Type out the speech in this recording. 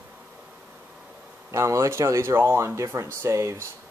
Now I'm going to let you know these are all on different saves.